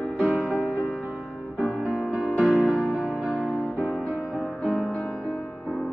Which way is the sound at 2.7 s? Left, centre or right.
Centre.